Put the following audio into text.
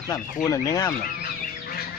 นั่นคู่นั่นยังงามนั่น